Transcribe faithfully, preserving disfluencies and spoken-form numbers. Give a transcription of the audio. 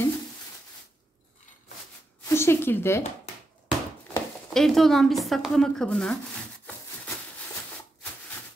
Bu şekilde evde olan bir saklama kabına.